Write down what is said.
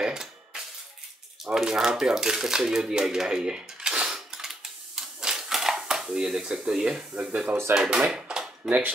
और यहाँ पे आप देख सकते हो ये दिया गया है ये, तो ये देख सकते हो, ये रख देता हूँ साइड में। नेक्स्ट।